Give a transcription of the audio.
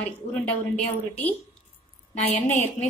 உருண்டை உருண்டையாக உருட்டி நான் எண்ணெய் ஏற்கனவே